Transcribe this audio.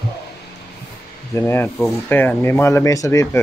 Diyan na yan, pumunta yan. May mga lamesa dito.